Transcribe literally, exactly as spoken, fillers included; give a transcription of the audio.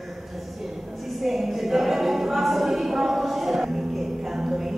Cioè, si sente. Si sente, Che canto.